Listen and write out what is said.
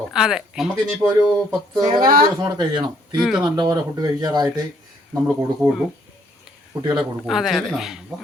അതെ. നമുക്ക് ഇനിയിപ്പോ ഒരു 10-15 ദിവസം കൂടെ കഴിയണം. തീറ്റ നല്ലപോലെ ഫുഡ് കഴിക്കാറായിട്ട് നമ്മൾ കൊടുക്കുകയുള്ളൂ, കുട്ടികളെ കൊടുക്കുകയുള്ളൂ. ചെവി.